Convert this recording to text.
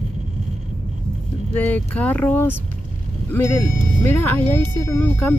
De carros. Miren, mira, allá hicieron un cambio.